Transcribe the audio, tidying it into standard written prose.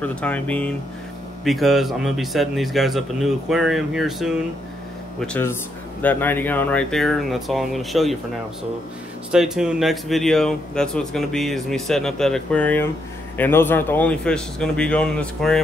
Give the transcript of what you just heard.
For the time being, because I'm going to be setting these guys up a new aquarium here soon, which is that 90 gallon right there, and that's all I'm going to show you for now. So stay tuned. Next video, that's what's going to be, is me setting up that aquarium. And those aren't the only fish that's going to be going in this aquarium.